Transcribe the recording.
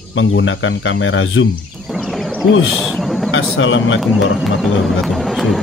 menggunakan kamera zoom. Wush. Assalamualaikum warahmatullahi wabarakatuh.